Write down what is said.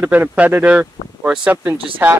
Have been a predator or something just happened.